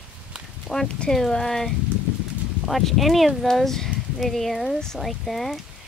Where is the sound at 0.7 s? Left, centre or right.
Centre.